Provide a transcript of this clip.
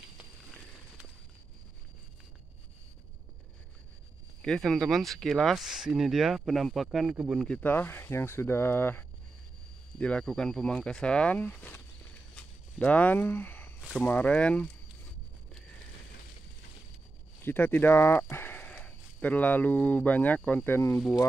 Oke teman-teman, sekilas ini dia penampakan kebun kita yang sudah dilakukan pemangkasan. Dan kemarin kita tidak terlalu banyak konten buah.